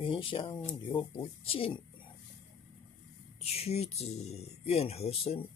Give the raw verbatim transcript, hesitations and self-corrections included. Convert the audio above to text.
云香流不尽，屈指怨何深。